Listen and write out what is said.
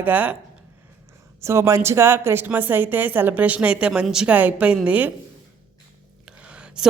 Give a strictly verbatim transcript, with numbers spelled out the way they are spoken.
So మంచిగా Christmas అయితే celebration అయితే మంచిగా అయిపోయింది. సో.